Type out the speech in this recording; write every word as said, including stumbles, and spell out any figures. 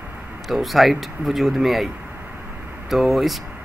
तो साइट वजूद में आई। तो इस।